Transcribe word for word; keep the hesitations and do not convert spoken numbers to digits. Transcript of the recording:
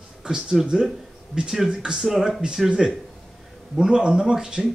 Kıstırdı, bitirdi, kıstırarak bitirdi. Bunu anlamak için.